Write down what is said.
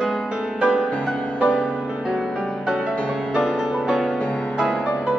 (no speech)